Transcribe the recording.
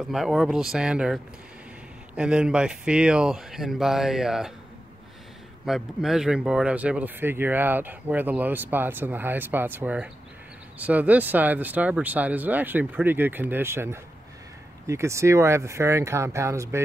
With my orbital sander, and then by feel and by my measuring board, I was able to figure out where the low spots and the high spots were. So this side, the starboard side, is actually in pretty good condition. You can see where I have the fairing compound is